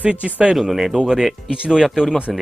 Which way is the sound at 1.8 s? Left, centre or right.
Centre.